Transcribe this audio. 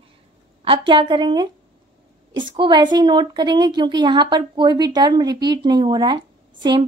अब क्या करेंगे, इसको वैसे ही नोट करेंगे क्योंकि यहाँ पर कोई भी टर्म रिपीट नहीं हो रहा है, सेम।